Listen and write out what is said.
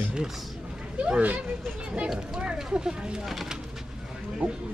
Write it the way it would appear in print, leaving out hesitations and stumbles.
This. Or, yeah.